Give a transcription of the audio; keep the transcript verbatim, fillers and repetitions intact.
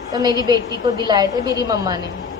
तो मेरी बेटी को दिलाए थे मेरी मम्मा ने।